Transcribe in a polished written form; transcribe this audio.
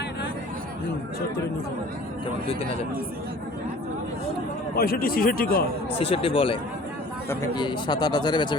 70-এর নিচে। কেমন, 2-3 হাজার? 65 66 কয়। 66 বলে। আপনি কি 7-8 হাজারে বেচা?